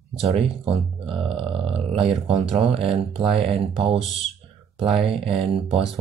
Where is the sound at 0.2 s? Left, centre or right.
Right.